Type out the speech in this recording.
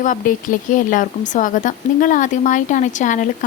അപ്ഡേറ്റിലേക്ക് എല്ലാവർക്കും സ്വാഗതം. നിങ്ങൾ ആദ്യമായിട്ടാണ് ചാനൽ